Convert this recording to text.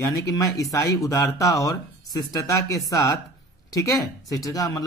यानी कि मैं ईसाई उदारता और शिष्टता के साथ, ठीक है, शिष्टता मतलब।